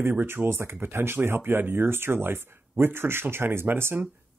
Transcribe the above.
Rituals that can potentially help you add years to your life with traditional Chinese medicine.